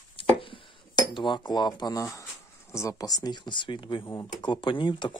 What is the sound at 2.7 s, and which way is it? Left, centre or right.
Speech, left.